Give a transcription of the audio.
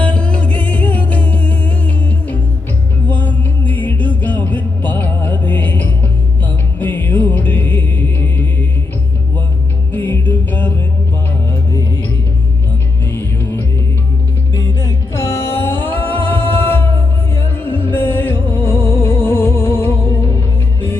നൽകിയത്. വന്നിടുകവൻ പാതേ നന്ദിയോടെ, വന്നിടുകവൻ പാതേ നന്ദിയോടെ, നിനക്കായല്ലയോ.